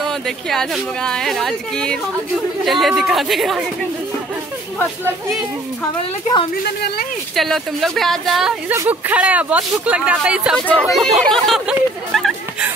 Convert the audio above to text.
तो देखिए आज हम लोग आए हैं राजगीर, चलिए दिखाते हैं आगे। मतलब कि हमारे लिए हम ही नहीं। चलो तुम लोग भी आ जा, ये सब भूख खड़े हैं, बहुत भूख लग जाता है सबको।